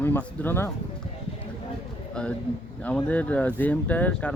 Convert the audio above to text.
আমি মাসুদ রানা। আমাদের JM tyre কার।